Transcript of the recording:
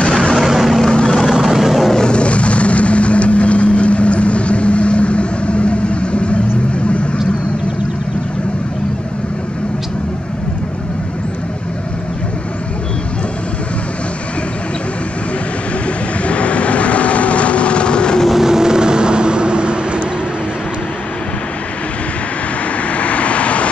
(no speech)